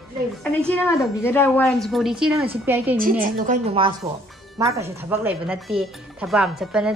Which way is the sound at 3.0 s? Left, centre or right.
Right.